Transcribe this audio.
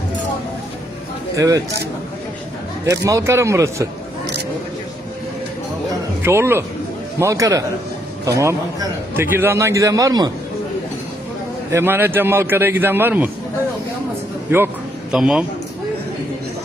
Evet. Hep Malkara mı burası? Çorlu. Malkara. Tamam. Tekirdağ'dan giden var mı? Emaneten Malkara'ya giden var mı? Yok. Tamam.